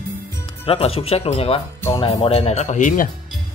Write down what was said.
Rất là xuất sắc luôn nha các bác. Con này model này rất là hiếm nha.